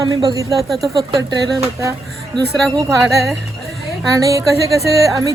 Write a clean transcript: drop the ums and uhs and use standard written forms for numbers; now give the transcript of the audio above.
आम्ही बघितला होता तो फक्त ट्रेलर होता, दुसरा खूप हार्ड आहे. आणि कसे कसे आम्ही.